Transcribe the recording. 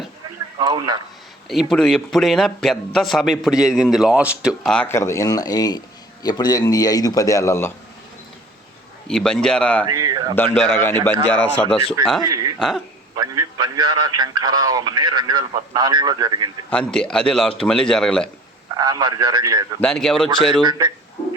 అవునా. ఇప్పుడు ఎప్పుడైనా పెద్ద సభ ఎప్పుడు జరిగింది? లాస్ట్ ఆఖరిది ఎప్పుడు జరిగింది ఈ 5-10 ఏళ్లలో? ఈ బంజారా దండోరా కానీ బంజారా సదస్సు ఆ? ఆ? బంజారా శంఖారావం అని 2014లో జరిగింది. అంతే, అదే లాస్ట్, మళ్ళీ జరగలే. మరి జరగలేదు. దానికి ఎవరు వచ్చారు? ఏంటంటే